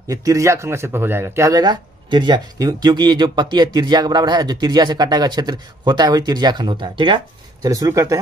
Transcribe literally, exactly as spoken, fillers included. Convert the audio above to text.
ये त्रिज्या खंड का क्षेत्रफल हो जाएगा। क्या हो जाएगा? त्रिज्या, क्योंकि ये जो पत्ती है त्रिज्या के बराबर है, जो त्रिज्या से काटा गया क्षेत्र होता है वही त्रिज्या खंड होता है। ठीक है, चलिए शुरू करते हैं।